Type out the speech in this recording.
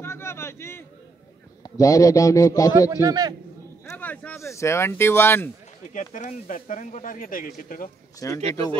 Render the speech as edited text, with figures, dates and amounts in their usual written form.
जारिया गांव ने काफी अच्छी 71 71 रन 72 रन को टारगेट है कितने को? 72।